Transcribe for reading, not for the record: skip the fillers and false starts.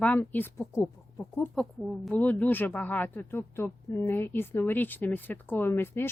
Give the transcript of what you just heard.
Вам із покупок. Покупок було дуже багато, тобто із новорічними святковими знижками.